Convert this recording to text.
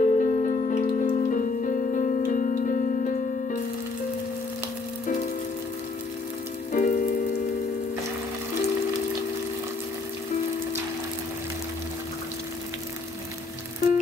(no speech)